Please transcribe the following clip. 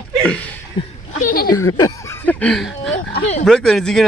Brooklyn, is he going